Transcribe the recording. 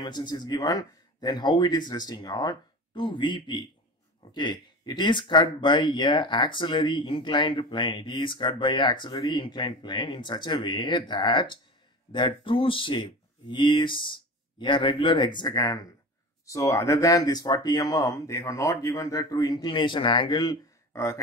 Dimensions is given, then how it is resting on to VP. Okay, it is cut by a auxiliary inclined plane. It is cut by a auxiliary inclined plane in such a way that the true shape is a regular hexagon. So other than this 40 mm, they have not given the true inclination angle.